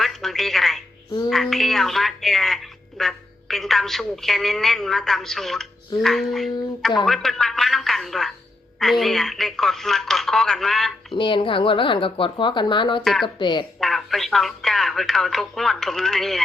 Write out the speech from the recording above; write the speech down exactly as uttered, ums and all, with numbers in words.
บิดบางทีก็ได้ อืม อ่าที่เอามาแค่แบบเป็นตามสูตรแค่เน้นๆมาตามสูตร อืมจ้ะ แต่บอกว่าเพิ่นมักมาน้ำกันด้วยอันนี้อะเลยกอดมากอดคอกันมา แม่นค่ะงวดว่าหันก็กอดคอกันมาเนาะเจ็ดกับแปด จ้าเพิ่นเขาจ้าเพิ่นเขาทุกงวดทุกอันนี้